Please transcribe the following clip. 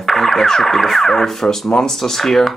I think that should be the very first monsters here.